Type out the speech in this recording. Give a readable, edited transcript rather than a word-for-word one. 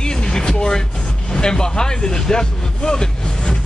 Eden before it, and behind it a desolate wilderness.